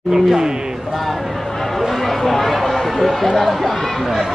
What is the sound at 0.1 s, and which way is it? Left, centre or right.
Speech, centre.